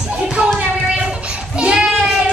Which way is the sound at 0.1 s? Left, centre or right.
Right.